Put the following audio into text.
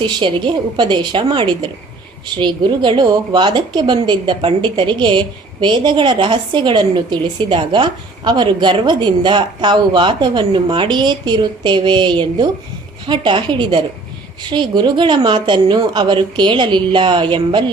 ಶಿಷ್ಯರಿಗೆ ಉಪದೇಶ ಮಾಡಿದರು. ಶ್ರೀ ಗುರುಗಳು ವಾದಕ್ಕೆ ಬಂದಿದ್ದ ಪಂಡಿತರಿಗೆ ವೇದಗಳ ರಹಸ್ಯಗಳನ್ನು ತಿಳಿಸಿದಾಗ ಅವರು ಗರ್ವದಿಂದ ತಾವು ವಾದವನ್ನು ಮಾಡಿಯೇ ತೀರುತ್ತೇವೆ ಎಂದು ಹಠ ಹಿಡಿದರು. ಶ್ರೀ ಗುರುಗಳ ಮಾತನ್ನು ಅವರು ಕೇಳಲಿಲ್ಲ ಎಂಬಲ್ಲಿ.